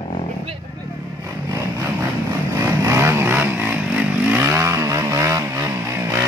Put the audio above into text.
Demblik, demblik.